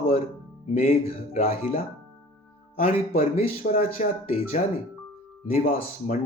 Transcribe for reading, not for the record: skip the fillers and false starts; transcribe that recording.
मेघ राहिला आणि परमेश्वराच्या तेजाने निवास.